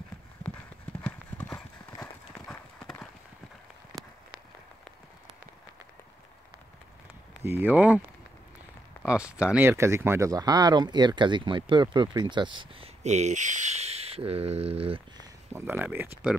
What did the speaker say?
Jó. Aztán érkezik majd az a három, érkezik majd Purple Princess, és mondd a nevét.